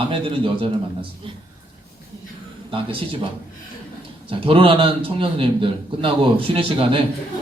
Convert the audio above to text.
마음에 드는 여자를 만났을 때 나한테 시집와. 자, 결혼 안 한 청년 선생님들 끝나고 쉬는 시간에.